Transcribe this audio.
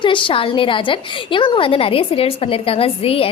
ஷாலினி ராஜன். இவங்க வந்து நிறைய சீரியல்ஸ் பண்ணியிருக்காங்க. ஜி.